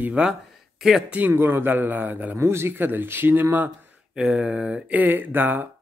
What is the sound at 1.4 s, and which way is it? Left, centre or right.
Speech, right.